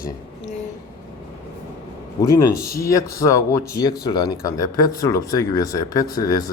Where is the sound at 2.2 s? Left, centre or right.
Centre.